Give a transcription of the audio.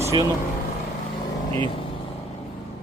Машину і.